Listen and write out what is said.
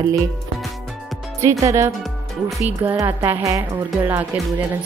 ले। दूसरी तरफ उर्फी घर आता है और घर आके दुर्योधन।